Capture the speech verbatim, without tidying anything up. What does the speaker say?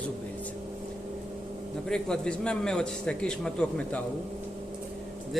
Зубильця. Наприклад, візьмемо ми ось такий шматок металу.